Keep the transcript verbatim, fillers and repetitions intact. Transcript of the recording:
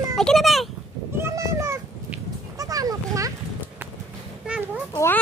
Ay ka na ba? Sila mama. Kasama sila? Mama? Ayan.